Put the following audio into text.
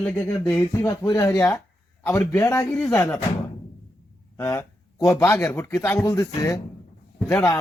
লেগে দেহের সিফাত পইরা হারিয়া আবার বেড়াগিরি যায় না তারপর। হ্যাঁ, কয় বাঘের ফুটকিতে আঙ্গুল দিছে যেটা।